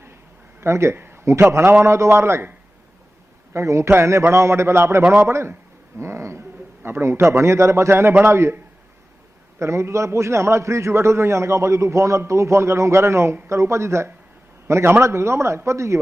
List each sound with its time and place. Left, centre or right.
0.6 s a man's voice: right
0.9 s a man's voice: right
3.5 s a man's voice: right
6.0 s a sound: right
6.8 s a man's voice: right
9.6 s a man's voice: right